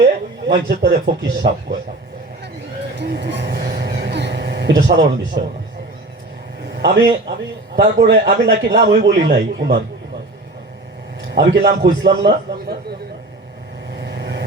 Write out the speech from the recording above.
মানুষের তারে ফকির সাপ কয়। এটা সাধারণ বিষয় না। আমি তারপরে আমি নাকি নামই বলি নাই ওনার, আমি কি নাম কইছিলাম না?